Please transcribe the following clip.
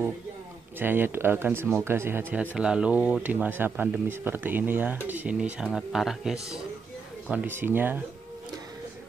Saya doakan semoga sehat-sehat selalu di masa pandemi seperti ini ya. Di sini sangat parah guys kondisinya.